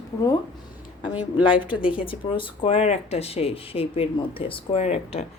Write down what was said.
পুরো আমি লাইভটা দেখেছি, পুরো স্কোয়ার একটা শেপের মধ্যে স্কোয়ার একটা।